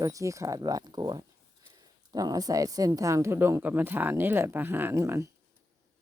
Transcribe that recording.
ตัวขี้ขลาดหวาดกลัว ต้องอาศัยเส้นทางธุดงค์กรรมฐานนี่แหละประหารมัน